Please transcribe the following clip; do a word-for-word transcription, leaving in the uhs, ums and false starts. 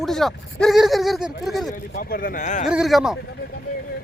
விட்டுச்சுடா. இருக்கு இருக்கு இருக்கு இருக்கு இருக்கு இருக்கு. பாப்பர் தானே? இருக்கு இருக்கு, ஆமாம்.